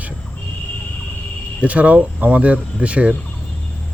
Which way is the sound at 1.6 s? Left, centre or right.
Right.